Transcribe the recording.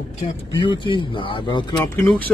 Cat Beauty. Nou, ik ben al knap genoeg.